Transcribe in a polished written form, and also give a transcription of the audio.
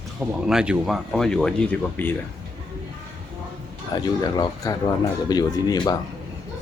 เขาบอกน่าอยู่มากเขามาอยู่20 กว่าปีแล้ว อายุอย่างเราคาดว่าน่าจะไปอยู่ที่นี่บ้าง